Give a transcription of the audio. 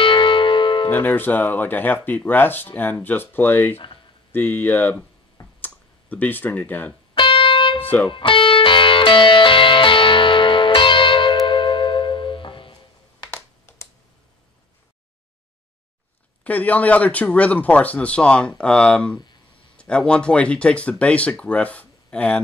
And then there's like a half beat rest, and just play the B string again. So. Okay, the only other two rhythm parts in the song, at one point he takes the basic riff and